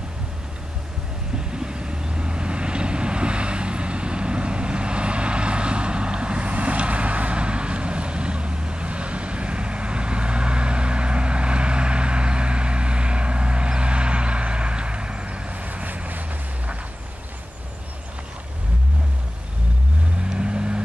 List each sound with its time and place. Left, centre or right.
1.6 s vehicle: right
20.2 s vehicle: right